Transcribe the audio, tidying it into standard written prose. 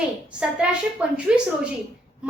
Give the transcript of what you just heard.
1725 रोजी.